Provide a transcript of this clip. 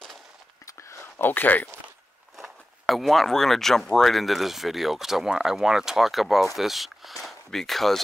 Okay, we're going to jump right into this video because I want to talk about this because